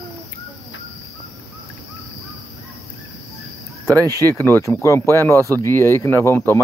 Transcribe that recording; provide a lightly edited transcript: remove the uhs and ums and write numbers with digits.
Trem chique no último. Acompanha nosso dia aí que nós vamos tomar.